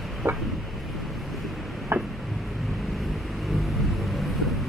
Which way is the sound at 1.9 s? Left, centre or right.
Right.